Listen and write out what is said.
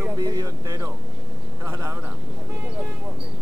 Un vídeo entero. Ahora, ahora.